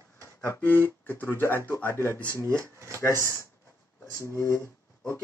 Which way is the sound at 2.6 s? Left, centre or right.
Right.